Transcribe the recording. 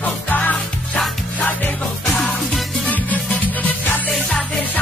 Voltar, já, já voltar. Já.